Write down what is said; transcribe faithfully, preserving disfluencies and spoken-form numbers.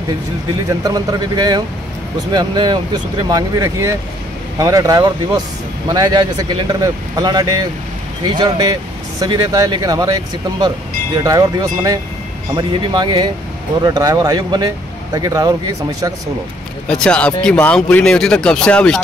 दिल्ली जंतर मंतर पे भी गए हम, उसमें हमने उनतीस सूत्री मांग भी रखी है। हमारा ड्राइवर दिवस मनाया जाए, जैसे कैलेंडर में फलाना day, teacher day सभी रहता है, लेकिन हमारा एक सितंबर ड्राइवर दिवस मनाए, हमारी ये भी मांगे हैं। और ड्राइवर आयोग बने ताकि ड्राइवर की समस्या का सोल्व हो। अच्छा, आपकी मांग पूरी नहीं होती तो कब से आप?